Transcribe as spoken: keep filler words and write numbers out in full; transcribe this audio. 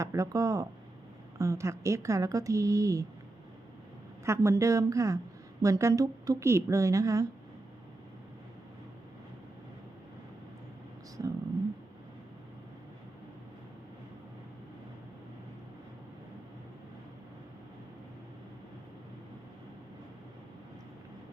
แล้วก็ ถัก X ค่ะ แล้วก็ T ถักเหมือนเดิมค่ะ เหมือนกันทุกทุกกีบเลยนะคะ สอง